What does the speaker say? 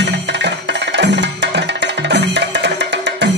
(no speech)